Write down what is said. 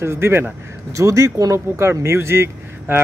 দিবে না। যদি কোনো প্রকার মিউজিক,